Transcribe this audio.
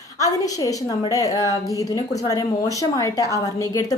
അതിനുശേഷം നമ്മുടെ ഗീതുവിനെ കുറിച്ച് വളരെ മോശമായിട്ട് അവർണികയെടുത്ത്.